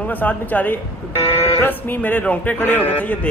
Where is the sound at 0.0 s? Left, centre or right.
Left.